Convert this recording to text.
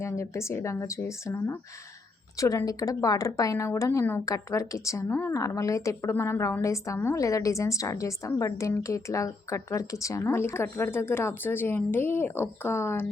అని చెప్పేసి ఈ విధంగా చూపిస్తున్నాను. చూడండి, ఇక్కడ బార్డర్ పైన కూడా నేను కట్ వర్క్ ఇచ్చాను. నార్మల్గా అయితే ఎప్పుడు మనం రౌండ్ వేస్తాము లేదా డిజైన్ స్టార్ట్ చేస్తాం, బట్ దీనికి ఇట్లా కట్ వర్క్ ఇచ్చాను. మళ్ళీ కట్ వర్క్ దగ్గర అబ్జర్వ్ చేయండి, ఒక